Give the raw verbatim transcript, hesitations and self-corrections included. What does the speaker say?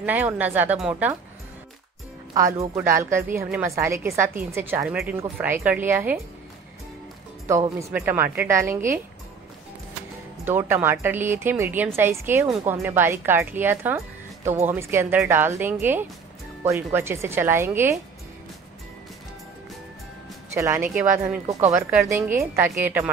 है और ना ज़्यादा मोटा। आलूओं को डालकर भी हमने मसाले के साथ तीन से चार मिनट इनको फ्राई कर लिया है। तो हम इसमें टमाटर डालेंगे। दो टमाटर लिए थे मीडियम साइज़ के, उनको हमने बारीक काट लिया था, तो वो हम इसके अंदर डाल देंगे और इनको अच्छे से चलाएंगे। चलाने के बाद हम इनको कवर कर देंगे ताकि टमाटर।